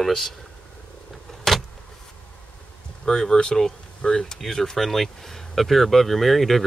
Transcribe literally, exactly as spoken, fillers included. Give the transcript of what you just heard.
Very versatile, very user-friendly. Up here above your mirror, you do have your